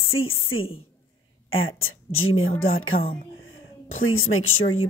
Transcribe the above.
cc@gmail.com. Please make sure you